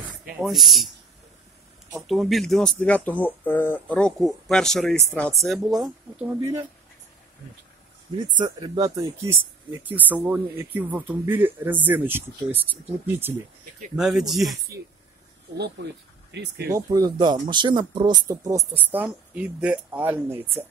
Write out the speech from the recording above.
Ось автомобіль 99-го року, перша реєстрація була автомобіля. Дивіться, ребята, які в салоні, які в автомобілі резиночки, то есть уплотнители. Навіть є. Всі лопають, тріскають. Лопають, да. Машина просто-просто стан ідеальний. Це